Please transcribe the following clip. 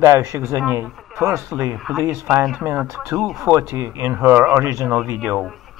Наблюдающих за ней. Firstly, please find minute 2:40 in her original video.